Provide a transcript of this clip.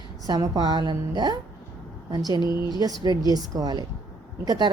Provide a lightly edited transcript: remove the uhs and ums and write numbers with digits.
సమపాలంగా మంచిగా నీట్గా స్ప్రెడ్ చేసుకోవాలి. ఇంకా.